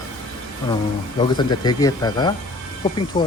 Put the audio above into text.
여기서 이제 대기했다가 호핑 투어.